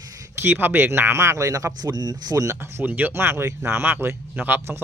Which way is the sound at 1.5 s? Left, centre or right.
Right.